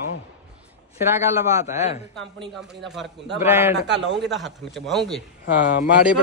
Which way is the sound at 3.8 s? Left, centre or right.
Right.